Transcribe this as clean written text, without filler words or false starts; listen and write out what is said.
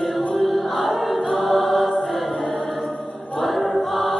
الأرض سلام وارفع.